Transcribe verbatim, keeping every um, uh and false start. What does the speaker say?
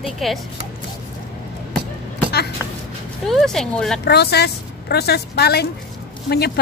Guys. Ah, tuh saya ngulek. Proses proses paling menyebalkan.